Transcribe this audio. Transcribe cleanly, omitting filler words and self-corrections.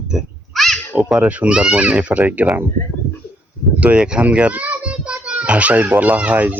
ওপারে সুন্দরবন, এপারে গ্রাম। তো এখানকার ভাষায় বলা হয়।